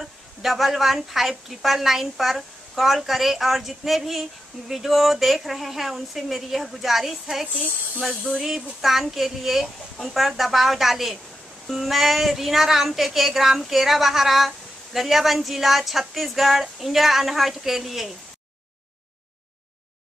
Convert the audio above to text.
115999 पर कॉल करें। और जितने भी वीडियो देख रहे हैं उनसे मेरी यह गुजारिश है कि मजदूरी भुगतान के लिए उन पर दबाव डालें। मैं रीना रामटेके, ग्राम केरा बहारा, गरियाबंद जिला, छत्तीसगढ़, इंडिया अनहर्ड के लिए।